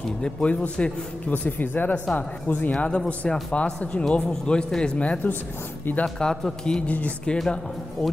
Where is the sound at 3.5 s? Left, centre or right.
Left.